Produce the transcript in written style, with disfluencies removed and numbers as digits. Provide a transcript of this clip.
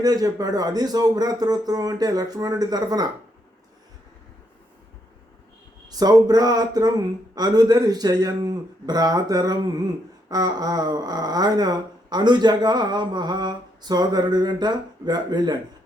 చెప్పాడు. అది సౌభ్రాతృత్వం అంటే లక్ష్మణుడి తరఫున. సౌభ్రాత్రం అనుదర్శయన్ భ్రాతరం, ఆయన అనుజగా మహా సోదరుడి వెంట వెళ్ళాడు.